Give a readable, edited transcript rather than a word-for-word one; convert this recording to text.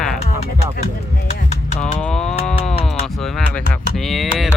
ทำแล้วก็เอาไปเลย อ๋อ สวยมากเลยครับ นี่